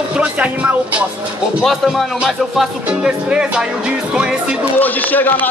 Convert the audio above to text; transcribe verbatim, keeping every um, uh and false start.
Trouxe a rima oposta. Oposta, mano, mas eu faço com destreza. E o desconhecido hoje chega na